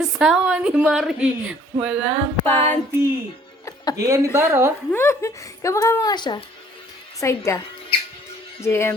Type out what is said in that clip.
Asawa ni Marie. Walang panty. Panty. JM Ibarro. Kamukha mo nga siya. Side ka. JM.